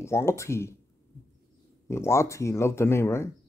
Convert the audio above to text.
Walty. Miwati, love the name, right?